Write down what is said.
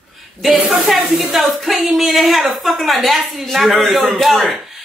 That sometimes you get those clingy men that have the fucking audacity to knock on your door.